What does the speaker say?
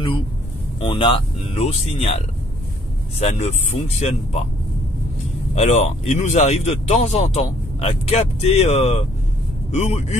Nous, on a no signal. Ça ne fonctionne pas. Alors, il nous arrive de temps en temps à capter.